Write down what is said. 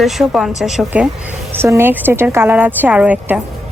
1450। ওকে, so next এটার colour আছে আরও একটা।